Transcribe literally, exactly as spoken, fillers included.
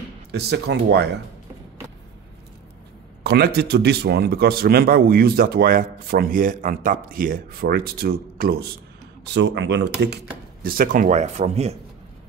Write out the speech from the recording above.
A second wire, connect it to this one, because remember we used that wire from here and tapped here for it to close. So I'm going to take the second wire from here.